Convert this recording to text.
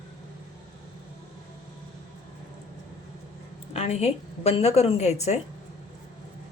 आणि हे बंद करून घ्यायचं आहे.